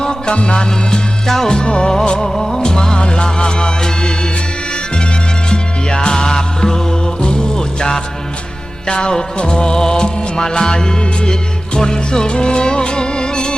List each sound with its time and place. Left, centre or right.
0.0 s music: left
2.2 s music: centre
2.6 s music: left
5.5 s music: left